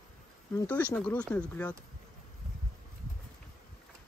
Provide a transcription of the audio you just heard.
Ну, точно грустный взгляд.